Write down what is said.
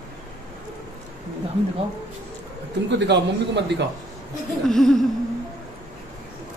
हम दिखाओ, तुमको दिखाओ, मम्मी को मत दिखाओ।